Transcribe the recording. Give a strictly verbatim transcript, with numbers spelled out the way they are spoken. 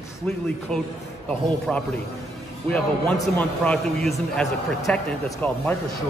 Completely coat the whole property. We have a once a month product that we use as a protectant that's called Microsure.